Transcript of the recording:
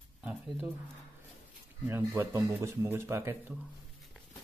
Apa itu yang buat pembungkus-pembungkus paket tuh.